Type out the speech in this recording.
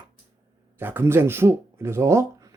자, 금생수. 그래서.